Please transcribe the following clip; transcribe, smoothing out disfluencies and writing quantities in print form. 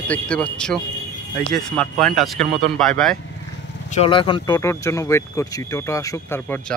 দেখতে পাচ্ছ এই যে স্মার্ট পয়েন্ট। আজকের মতন বাই বাই। চলো এখন টোটোর জন্য ওয়েট করছি, টোটো আসুক তারপর।